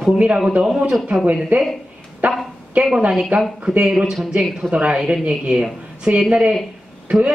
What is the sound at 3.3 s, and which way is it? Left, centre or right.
Speech, right.